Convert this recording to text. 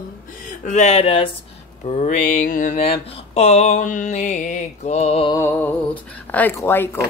Let us bring them only gold. I like white gold.